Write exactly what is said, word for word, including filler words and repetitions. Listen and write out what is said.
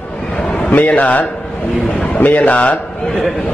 មានអត់? មានអត់?